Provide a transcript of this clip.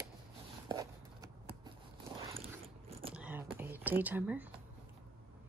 I have a daytimer.